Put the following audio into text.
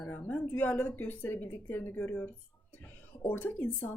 Rağmen duyarlılık gösterebildiklerini görüyoruz. Ortak insan.